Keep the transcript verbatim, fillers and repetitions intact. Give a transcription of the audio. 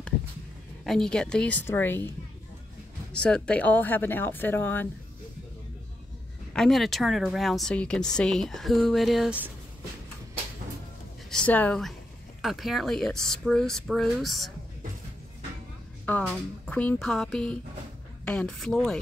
And you get these three. So they all have an outfit on. I'm gonna turn it around so you can see who it is. So apparently it's Spruce Bruce, um, Queen Poppy, and Floyd.